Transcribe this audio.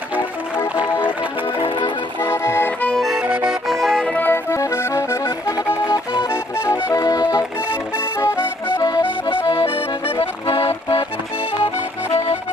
(no speech)